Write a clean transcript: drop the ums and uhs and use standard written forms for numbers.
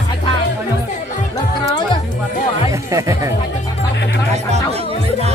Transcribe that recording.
លើក្រោយបងឯង។